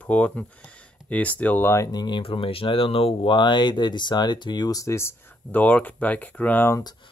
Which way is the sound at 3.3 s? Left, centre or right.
Left.